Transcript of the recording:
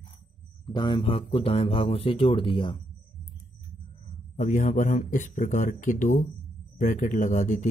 दाएं भाग को दाएं भागों से जोड़ दिया। अब यहाँ पर हम इस प्रकार के दो ब्रैकेट लगा देते।